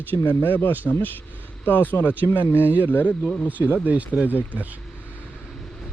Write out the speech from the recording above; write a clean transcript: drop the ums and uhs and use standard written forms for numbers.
Çimlenmeye başlamış. Daha sonra çimlenmeyen yerleri dolusuyla değiştirecekler.